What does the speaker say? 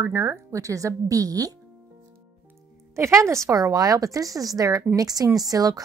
Hardener, which is a B. They've had this for a while, but this is their mixing